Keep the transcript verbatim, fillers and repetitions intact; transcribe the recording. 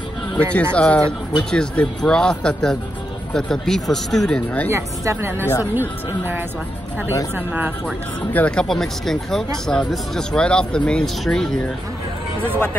Which is uh, which is the broth that the that the beef was stewed in, right? Yes, definitely. And there's Yeah. some meat in there as well. Have to Right. get some uh, forks. We got a couple Mexican Cokes. Uh, this is just right off the main street here. This is what they're